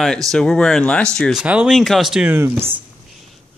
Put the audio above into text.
Alright, so we're wearing last year's Halloween costumes.